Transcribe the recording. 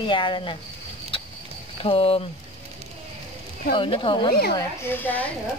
Da lên nè. Thơm. Ừ, nó thơm quá mọi người.